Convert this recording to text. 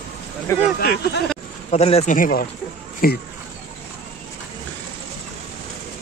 पता नहीं लेस नहीं बाहर।